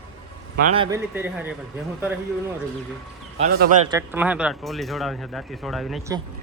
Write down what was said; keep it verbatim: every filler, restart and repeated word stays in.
માણા બેલી તેરી હારી, પણ ભેહું તરસ ગયું ન રહેવું જોઈએ. હાલો તો ભાઈ, ટ્રેક્ટરમાં હે પેલા ટોલી છોડાવી છે, દાંતી છોડાવી નાખીએ.